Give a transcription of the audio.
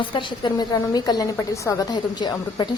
नमस्कार शेतकरी मित्रांनो, मी कल्याणी पाटील. स्वागत आहे तुमचे अमृत पॅटर्न.